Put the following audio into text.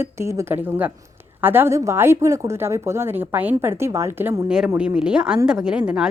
தீர்வு கிடைக்குங்க. அதாவது வாய்ப்புகளை கொடுத்துட்டாவே போதும், அதை நீங்கள் பயன்படுத்தி வாழ்க்கையில் முன்னேற முடியும் இல்லையா? அந்த வகையில் இந்த நாள்.